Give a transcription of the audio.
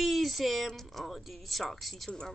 Squeeze him. Oh, dude, he sucks. He took that.